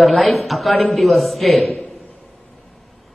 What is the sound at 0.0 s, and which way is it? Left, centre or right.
A man's voice, centre.